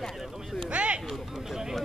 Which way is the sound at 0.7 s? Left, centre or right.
Right.